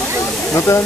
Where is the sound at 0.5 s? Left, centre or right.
Left.